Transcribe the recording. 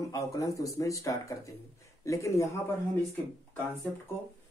अवकलन के उसमें स्टार्ट करते हैं, लेकिन यहाँ पर हम इसके कॉन्सेप्ट को